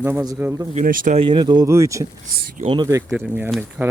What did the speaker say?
Namazı kıldım. Güneş daha yeni doğduğu için onu bekledim yani.